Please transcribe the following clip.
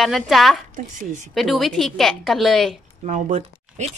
กันนะจ๊ะ ตั้ง 40 ไปดูวิธีแกะกันเลย เมาเบิด วิ